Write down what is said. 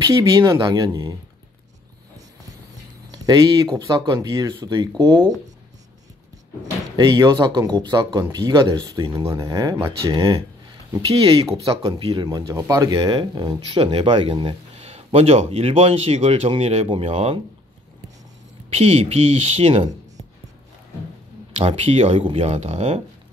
PB는 당연히 A 곱사건 B일 수도 있고 A 여사건 곱사건 B가 될 수도 있는 거네. 맞지? PA 곱사건 B를 먼저 빠르게 추려내 봐야겠네. 먼저 1번식을 정리를 해보면 PBC는 P, 아이고 미안하다.